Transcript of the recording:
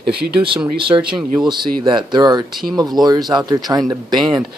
If you do some researching, you will see that there are a team of lawyers out there trying to ban